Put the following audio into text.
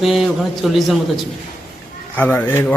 ওখানে 40 জন মতো ছিল। আর এর।